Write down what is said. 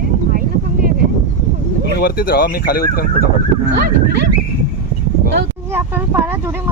तुम्ही वरतीच राहा, मी खाली उतरून फोटो काढतो. आपल्याला पाण्यात उडी.